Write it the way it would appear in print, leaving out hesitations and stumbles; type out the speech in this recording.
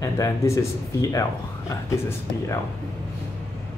And then this is VL. This is VL.